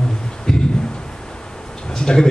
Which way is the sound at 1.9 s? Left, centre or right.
Centre.